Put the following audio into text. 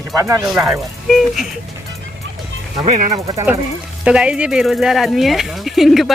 तो गाइस ये बेरोजगार आदमी है, इनके पास।